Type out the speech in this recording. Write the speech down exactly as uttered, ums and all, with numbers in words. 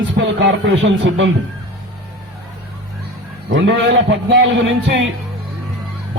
Municipal corporation సిబ్బంది రెండు వేల పద్నాలుగు నుంచి.